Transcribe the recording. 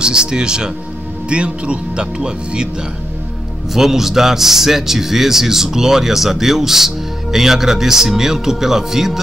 Esteja dentro da tua vida. Vamos dar 7 vezes glórias a Deus em agradecimento pela vida.